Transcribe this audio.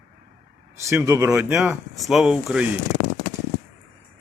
Всім доброго дня, слава Україні!